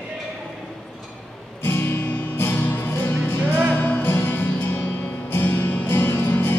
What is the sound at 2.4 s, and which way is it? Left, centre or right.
Music, left.